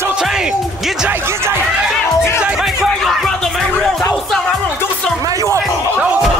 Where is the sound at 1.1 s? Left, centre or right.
Right.